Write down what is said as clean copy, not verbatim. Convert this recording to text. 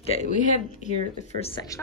Okay, we have here the first section.